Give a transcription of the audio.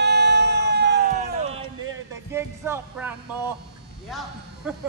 Man, I knew the gig's up, Brantmore. Yeah.